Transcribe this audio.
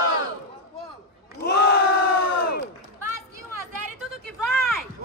Basque 1-0 e tudo que vai!